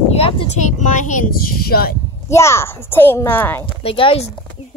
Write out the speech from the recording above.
You have to tape my hands shut. Yeah, tape mine. The guys.